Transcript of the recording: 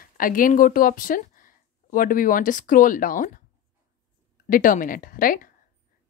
Again, go to option. What do we want? Just scroll down. Determinant, right?